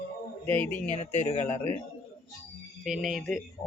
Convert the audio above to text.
ഇത് ഇങ്ങനത്തെ ഒരു കളറ്. പിന്നെ ഇത്.